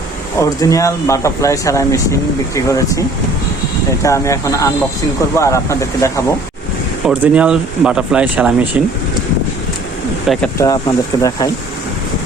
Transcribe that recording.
Original butterfly সেলাই machine বিক্রি করেছি। এটা আমি এখন আনবক্সিং করব আর আপনাদেরকে দেখাবো। অরিজিনাল বাটারফ্লাই সেলাই মেশিন প্যাকেটটা আপনাদেরকে দেখাই।